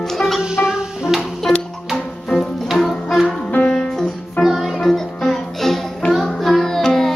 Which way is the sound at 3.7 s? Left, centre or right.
Centre.